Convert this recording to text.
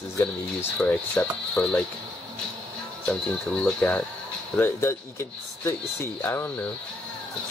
Is going to be used for except for like something to look at. But you can still see, I don't know.